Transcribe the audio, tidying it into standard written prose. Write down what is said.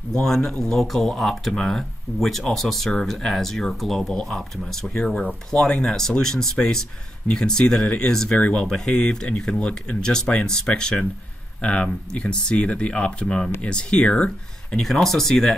One local optima, which also serves as your global optima. So here we're plotting that solution space, and you can see that it is very well behaved, and you can look, and just by inspection, you can see that the optimum is here. And you can also see that